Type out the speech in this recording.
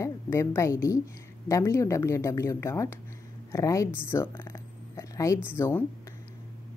Web ID www.rightzone.